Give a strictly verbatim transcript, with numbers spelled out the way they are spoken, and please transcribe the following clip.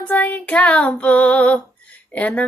Like a cowboy in a.